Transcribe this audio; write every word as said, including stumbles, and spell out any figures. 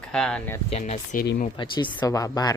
ખા અને અત્યારના શેરીમાં પછી સવા બાર.